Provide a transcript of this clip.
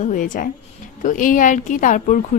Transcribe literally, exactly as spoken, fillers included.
হয়ে যায়। তো এই আর কি। তারপর ঘুরে।